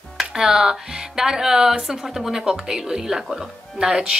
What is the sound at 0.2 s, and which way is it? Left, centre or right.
Speech, centre.